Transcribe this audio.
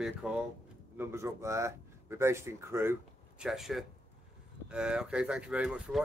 Me a call, the number's up there. We're based in Crewe, Cheshire. Okay, thank you very much for watching.